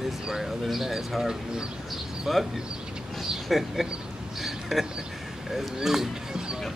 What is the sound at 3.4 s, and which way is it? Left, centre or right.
Speech, centre.